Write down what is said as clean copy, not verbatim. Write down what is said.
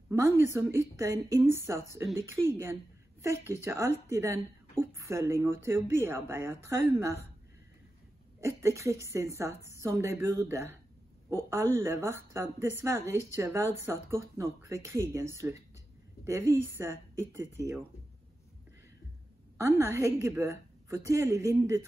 Mange som ytta ein innsats under krigen, fekk ikkje alltid den oppfølginga til å bearbeide traumer etter krigsinnsats som dei burde, og alle vart dessverre ikkje verdsatt godt nok ved krigens slutt. Det viser ettertida. Anna Heggebø fortel i.